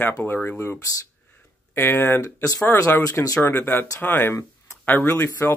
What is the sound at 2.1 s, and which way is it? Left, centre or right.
Speech, left.